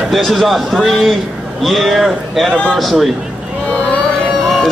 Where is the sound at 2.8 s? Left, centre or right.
Centre.